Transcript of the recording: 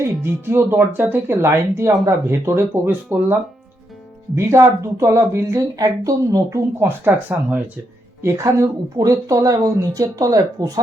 এই দ্বিতীয় দরজা থেকে লাইন দিয়ে আমরা ভেতরে প্রবেশ করলাম। বিরাট দুতলা বিল্ডিং, একদম নতুন কনস্ট্রাকশন হয়েছে। এখানের উপরের তলা এবং নিচের তলায়।